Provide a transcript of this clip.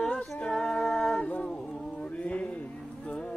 Sky, Lord, in the